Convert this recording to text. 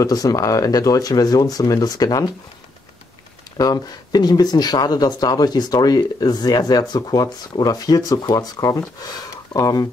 Wird das in der deutschen Version zumindest genannt. Finde ich ein bisschen schade, dass dadurch die Story sehr, sehr zu kurz oder viel zu kurz kommt.